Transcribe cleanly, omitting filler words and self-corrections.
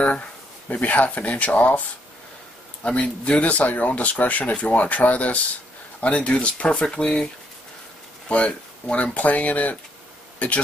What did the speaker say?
Maybe half an inch off. I mean, do this at your own discretion if you want to try this. I didn't do this perfectly, but when I'm playing in it, it just